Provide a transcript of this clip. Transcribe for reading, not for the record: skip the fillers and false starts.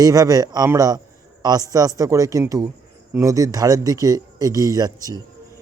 এইভাবে আমরা আস্তে আস্তে করে কিন্তু নদীর ধারের দিকে এগিয়ে যাচ্ছি।